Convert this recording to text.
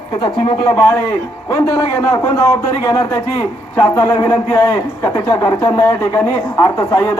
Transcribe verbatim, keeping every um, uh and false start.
त्याचा चिमुकलं बाळ आहे, कोण त्याला घेणार, कोण जबाबदारी घेणार त्याची? शासनाला विनंती आहे का त्याच्या घरच्यांना या ठिकाणी अर्थसहाय्य.